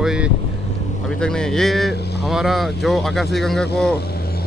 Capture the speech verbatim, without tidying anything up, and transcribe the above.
कोई अभी तक नहीं। ये हमारा जो आकाशी गंगा को।